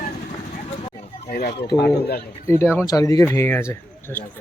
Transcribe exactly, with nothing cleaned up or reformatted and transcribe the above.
তো এটা এখন চারিদিকে ভেঙে গেছে।